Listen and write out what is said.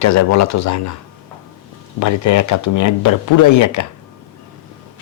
যায় বলা তো যায় না। বাড়িতে একা তুমি, একবার পুরাই একা।